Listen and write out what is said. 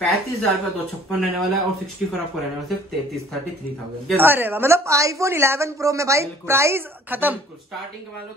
35,000 रुपया 256 रहने वाला है और 64 आपको रहने वाला है सिर्फ 33,000। अरे वाह, मतलब आईफोन 11 प्रो में भाई प्राइस खत्म। स्टार्टिंग के मान लो।